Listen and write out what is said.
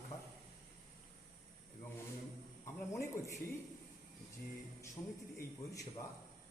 এবং আমরা মনে করছি যে সমিতির এই পরিষেবা।